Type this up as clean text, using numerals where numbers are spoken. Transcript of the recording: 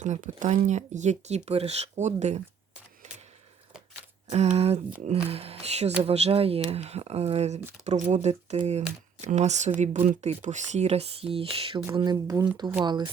Питання, які перешкоди, що заважає проводити масові бунти по всій Росії, щоб вони бунтували.